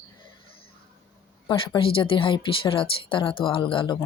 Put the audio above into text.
পাশাপাশি যাদের high pressure আছে তারা তো আলগা লবণ।